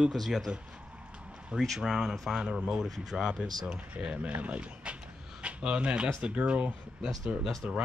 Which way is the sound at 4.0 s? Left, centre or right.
Right.